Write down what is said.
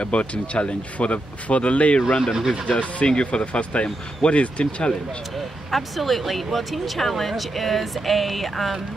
About Teen Challenge, for the lay Rwandan who is just seeing you for the first time, what is Teen Challenge? Absolutely. Well, Teen Challenge is a